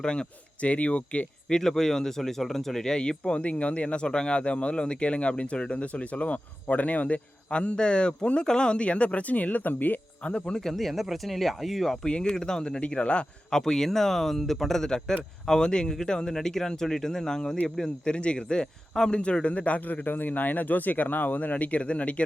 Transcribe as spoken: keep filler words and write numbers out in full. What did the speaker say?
சொல்கிறாங்க. சரி ஓகே, வீட்டில் போய் வந்து சொல்லி சொல்கிறேன்னு சொல்லிட்டு இப்போ வந்து இங்கே வந்து என்ன சொல்கிறாங்க அதை முதல்ல வந்து கேளுங்க அப்படின்னு சொல்லிட்டு வந்து சொல்லி சொல்லுவோம். உடனே வந்து அந்த பொண்ணுக்கெல்லாம் வந்து எந்த பிரச்சனையும் இல்லை தம்பி, அந்த பொண்ணுக்கு வந்து எந்த பிரச்சனையும் இல்லையா, ஐயோ அப்போ எங்ககிட்ட தான் வந்து நடிக்கிறாளா, அப்போ என்ன வந்து பண்ணுறது டாக்டர், அவள் வந்து எங்ககிட்ட வந்து நடிக்கிறான்னு சொல்லிட்டு வந்து நாங்கள் வந்து எப்படி வந்து தெரிஞ்சுக்கிறது அப்படின்னு சொல்லிட்டு வந்து டாக்டர்கிட்ட வந்து நான் என்ன ஜோசியக்காரனா, அவள் வந்து நடிக்கிறது நடிக்கிற.